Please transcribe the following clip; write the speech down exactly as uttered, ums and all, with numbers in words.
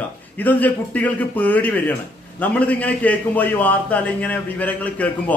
ഇതെന്ന് വെച്ചാൽ കുട്ടികൾക്ക് പേടി വരികയാണ്. നമ്മളിതിങ്ങനെ കേൾക്കുമ്പോൾ, ഈ വാർത്ത അല്ലെങ്കിൽ ഇങ്ങനെ വിവരങ്ങൾ കേൾക്കുമ്പോൾ.